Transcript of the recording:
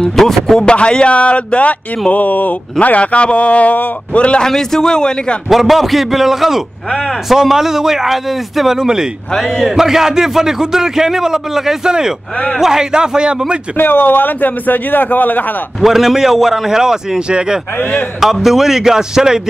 Dufku baxayaal daa'imo naga qabo. War laxmiisti weyn way ninkan. War boobkii bililqadu Soomaalidu way caadaystay baan u maleeyey. Marka haddii fadhi kudirarkeenniba la bilaqaysanayo, waxay dhaafayaanba ma jiro. Waa waalinta masaajidaha kabaa laga xadaa. Warnimiya waran helawa siin sheege. Abdiweligaas shalay.